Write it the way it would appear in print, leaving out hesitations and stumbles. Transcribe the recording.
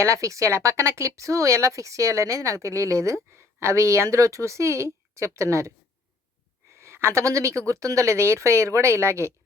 ఎలా ఫిక్స్ చేయాలి, పక్కన క్లిప్స్ ఎలా ఫిక్స్ చేయాలనేది నాకు తెలియలేదు. అవి అందులో చూసి చెప్తున్నారు. అంతకుముందు మీకు గుర్తుందో లేదో, ఎయిర్ ఫ్రైయర్ కూడా ఇలాగే.